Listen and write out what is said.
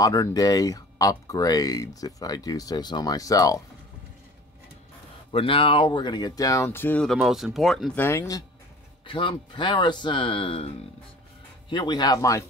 Modern day upgrades, if I do say so myself. But now we're going to get down to the most important thing, comparisons. Here we have my